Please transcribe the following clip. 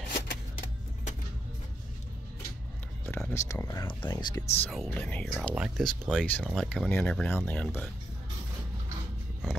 But I just don't know how things get sold in here. I like this place and I like coming in every now and then, but I